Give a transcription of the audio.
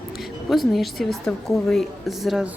По знижці виставковий зразок.